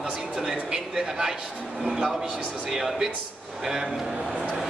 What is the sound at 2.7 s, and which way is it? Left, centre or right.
A man's voice, centre.